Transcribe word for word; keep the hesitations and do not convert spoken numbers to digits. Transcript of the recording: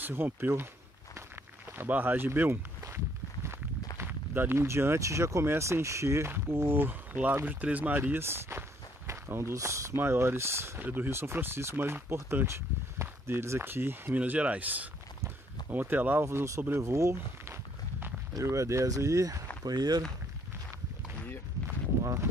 Se rompeu a barragem B um. Dali em diante já começa a encher o Lago de Três Marias, é um dos maiores do Rio São Francisco, o mais importante deles aqui em Minas Gerais. Vamos até lá, vou fazer um sobrevoo. Eu e a dez aí, companheiro. Vamos lá.